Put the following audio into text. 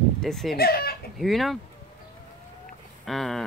Das sind Hühner.